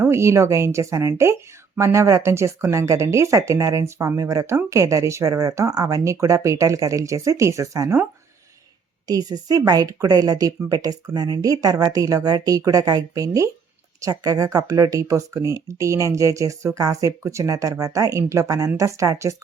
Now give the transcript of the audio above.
ఈలోగా ఏం చేశానంటే మొన్న వ్రతం చేసుకున్నాం కదండి, సత్యనారాయణ స్వామి వ్రతం, కేదారేశ్వర వ్రతం, అవన్నీ కూడా పీటలు కదిలి చేసి తీసేసాను. తీసేసి బయటకు కూడా ఇలా దీపం పెట్టేసుకున్నానండి. తర్వాత ఈలోగా టీ కూడా కాగిపోయింది. చక్కగా కప్పులో టీ పోసుకుని టీని ఎంజాయ్ చేస్తూ కాసేపు కూర్చున్న తర్వాత ఇంట్లో పనంతా స్టార్ట్ చేసుకున్నాను.